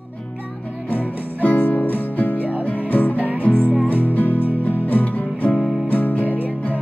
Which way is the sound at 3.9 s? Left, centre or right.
Left.